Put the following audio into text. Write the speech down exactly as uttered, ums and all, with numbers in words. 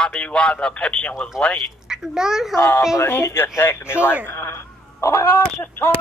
Might be why the patient was late. Uh, but she just texted me like, oh my gosh, it's totally.